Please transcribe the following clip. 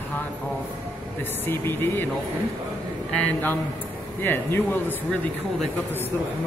Part of the CBD in Auckland, and yeah, New World is really cool. They've got this little